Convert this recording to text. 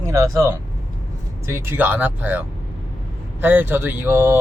이라서 되게 귀가 안 아파요. 사실 저도 이거.